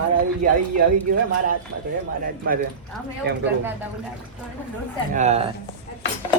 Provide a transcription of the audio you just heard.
મારા આવી ગયો, આવી ગયો, આવી ગયો, હે મારા હાથમાં છે, હે મારા હાથમાં છે. એમ કરવું. હા.